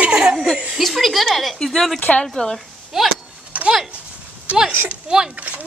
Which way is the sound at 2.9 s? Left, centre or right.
Centre.